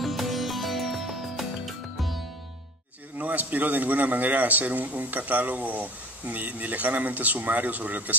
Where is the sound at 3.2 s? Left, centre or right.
Right.